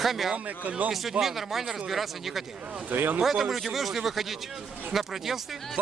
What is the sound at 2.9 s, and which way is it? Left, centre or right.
Speech, right.